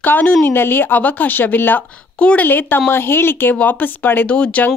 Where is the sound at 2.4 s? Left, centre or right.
Left.